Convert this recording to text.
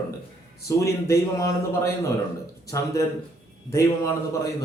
സൂര്യൻ ദൈവമാണെന്ന് പറയുന്നവരുണ്ട്, ചന്ദ്രൻ ദൈവമാണെന്ന് പറയുന്നവരുണ്ട്.